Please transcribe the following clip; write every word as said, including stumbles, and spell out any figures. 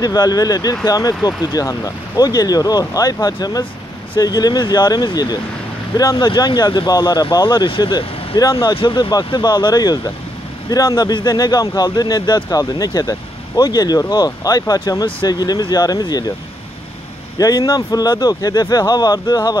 Velvele, bir kıyamet koptu cihanda. O geliyor o, ay parçamız, sevgilimiz, yarimiz geliyor. Bir anda can geldi bağlara, bağlar ışıdı. Bir anda açıldı baktı bağlara gözler. Bir anda bizde ne gam kaldı, ne dert kaldı, ne keder. O geliyor o, ay parçamız, sevgilimiz, yarimiz geliyor. Yayından fırladı ok, hedefe ha vardı ha.